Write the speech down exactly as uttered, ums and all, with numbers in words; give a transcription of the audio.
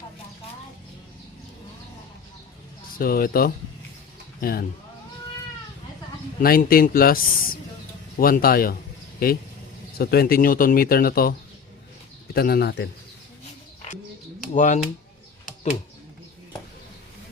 So ito. Ayan. nineteen plus one tayo. Okay? So twenty newton meter na to. Pitan na natin. one, two.